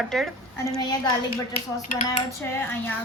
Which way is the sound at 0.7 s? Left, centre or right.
Centre.